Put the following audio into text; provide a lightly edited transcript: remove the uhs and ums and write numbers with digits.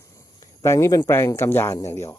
แปลงนี้เป็นแปลงกำยานอย่างเดียว